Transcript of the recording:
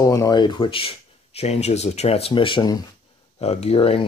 Solenoid, which changes the transmission gearing.